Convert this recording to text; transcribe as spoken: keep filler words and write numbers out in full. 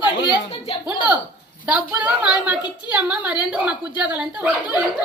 ఉండు, డబ్బులు మా మాకు ఇచ్చి అమ్మ, మరి ఎందుకు మాకు ఉద్యోగాలు అంటే వద్దు.